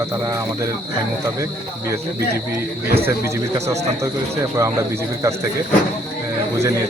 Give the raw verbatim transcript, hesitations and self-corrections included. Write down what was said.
তারা আমাদের আইন মোতাবেক BGB, BSF বিজিবির কাছে হস্তান্তর করেছে। এরপর আমরা বিজিবির কাছ থেকে বুঝে নিয়েছি।